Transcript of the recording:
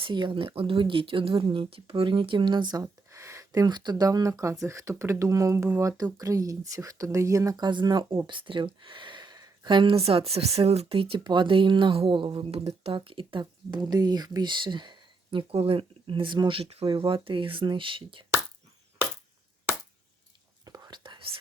Росіяни, одведіть, одверніть, поверніть їм назад. Тим, хто дав накази, хто придумав вбивати українців, хто дає наказ на обстріл. Хай їм назад це все летить і падає їм на голови. Буде так і так буде, їх більше ніколи не зможуть воювати, їх знищать. Повертаю все.